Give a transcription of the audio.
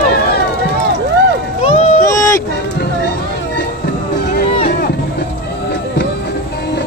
Stig!